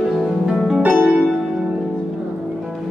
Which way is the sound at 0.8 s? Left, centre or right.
Right.